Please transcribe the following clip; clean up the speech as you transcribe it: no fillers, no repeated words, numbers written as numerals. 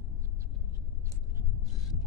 (no speech)